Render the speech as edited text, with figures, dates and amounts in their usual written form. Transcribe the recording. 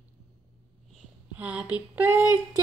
Happy birthday.